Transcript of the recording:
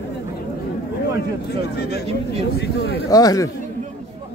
أهلا.